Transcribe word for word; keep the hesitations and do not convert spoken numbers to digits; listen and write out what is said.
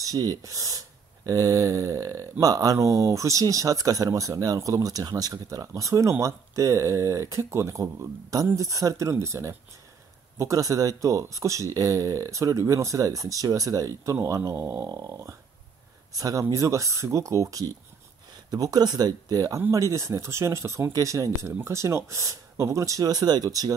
し、えー、まあ、あの、不審者扱いされますよね。あの、子供たちに話しかけたら。まあ、そういうのもあって、えー、結構ね、こう、断絶されてるんですよね。僕ら世代と少し、えー、それより上の世代ですね、父親世代との、あのー、差が、溝がすごく大きい。で、僕ら世代ってあんまりですね、年上の人尊敬しないんですよね。昔の、まあ、僕の父親世代と違